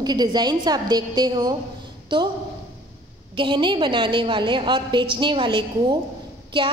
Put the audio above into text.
उनकी डिज़ाइंस आप देखते हो तो गहने बनाने वाले और बेचने वाले को क्या।